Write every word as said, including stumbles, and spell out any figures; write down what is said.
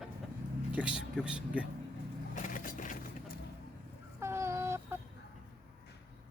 Gel kızım, gel kızım, gel.